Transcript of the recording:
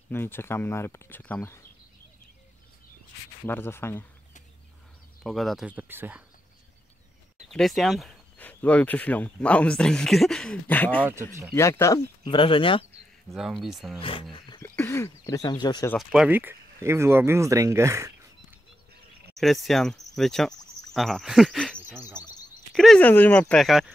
No i czekamy na rybki, czekamy. Bardzo fajnie. Pogoda też dopisuje. Krystian złowił przed chwilą małą wzdręgę. Jak tam wrażenia? Zarąbiste normalnie. Krystian wziął się za spławik i złowił wzdręgę. Krystian wyciąg... Aha. Krystian coś ma pecha.